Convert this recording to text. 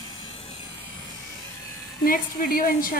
Next video इंशाअल्लाह।